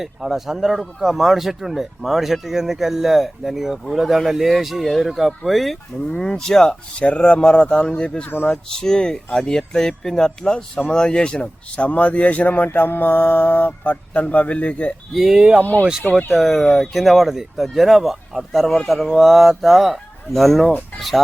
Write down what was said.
ఆడ సందరుడికి ఒక మామిడి చెట్టు ఉండే, మామిడి చెట్టు కిందకి వెళ్ళే దానికి పూలదండ లేచి ఎదురుకా పోయి మంచిగా శర్ర మర్ర తానం చేపించుకొని వచ్చి అది ఎట్లా చెప్పింది అట్లా సమాధానం చేసినాం. సమాధి చేసినామంటే అమ్మ పట్టని పబ్లికే ఏ అమ్మ ఉసుకపోతే కింద పడది జనాభా. అటు తర్వాత నన్ను.